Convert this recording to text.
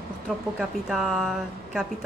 Purtroppo capita.